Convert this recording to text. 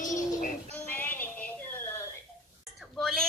Very good. बोले।